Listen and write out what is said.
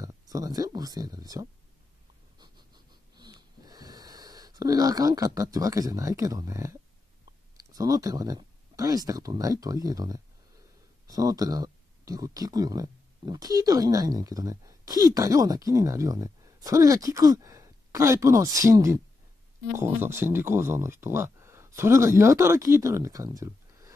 そんな全部防いだでしょ。それがあかんかったってわけじゃないけどね。その手はね、大したことないとはいえどね、その手が結構効くよね。でも聞いてはいないねんけどね、聞いたような気になるよね。それが効くタイプの心理構造の人は、それがやたら効いてるんで感じる。